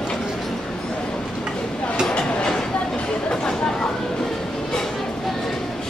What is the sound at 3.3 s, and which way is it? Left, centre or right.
Chatter, left.